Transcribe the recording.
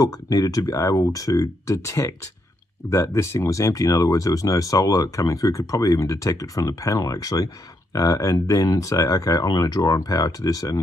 Needed to be able to detect that this thing was empty. In other words, there was no solar coming through. Could probably even detect it from the panel, actually, and then say, okay, I'm going to draw on power to this and